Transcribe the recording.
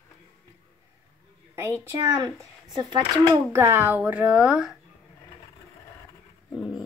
Aici să facem o gaură.